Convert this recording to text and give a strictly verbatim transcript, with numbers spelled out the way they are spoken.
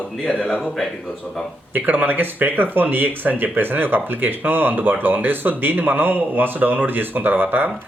అవుతుంది. అది ఎలాగో ప్రాక్టికల్ చూద్దాం. ఇక్కడ మనకి speaker phone EX అని చెప్పేసి ఒక అప్లికేషన్ అందుబాటులో ఉంది. సో దీన్ని మనం వన్స్ డౌన్లోడ్ చేసుకున్న తర్వాత.